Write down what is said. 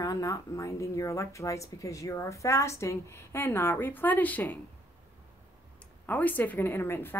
Not minding your electrolytes because you are fasting and not replenishing. I always say if you're going to intermittent